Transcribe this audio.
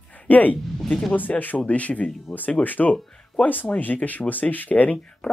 E aí, o que você achou deste vídeo? Você gostou? Quais são as dicas que vocês querem para